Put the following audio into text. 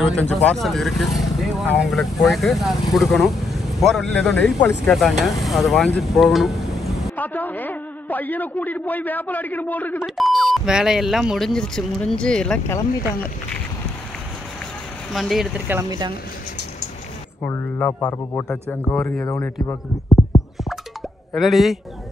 25 parcel இருக்குது, அவங்களுக்கு போயிட்டு கொடுக்கணும். போகிற வழியில் ஏதோ நெயில் பாலிஷ் கேட்டாங்க, அதை வாங்கிட்டு போகணும். பையனை கூட்டிட்டு போய் வேப்பல் அடிக்கணும் போல் இருக்குது. வேலையெல்லாம் முடிஞ்சிருச்சு. முடிஞ்சு எல்லாம் கிளம்பிட்டாங்க, வண்டி எடுத்துட்டு கிளம்பிட்டாங்க. ஃபுல்லாக பரப்பு போட்டாச்சு. அங்கே வருங்க ஏதோ ஒன்று எட்டி பார்க்குது. என்னடி?